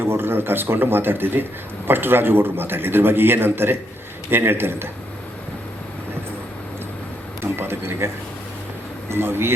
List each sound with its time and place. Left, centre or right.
0.0 s a man's voice: right
7.5 s a man's voice: right